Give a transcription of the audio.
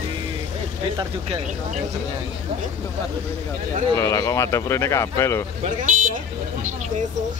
Blitar juga ya. Loh, lah kok madhep rene kabeh lho.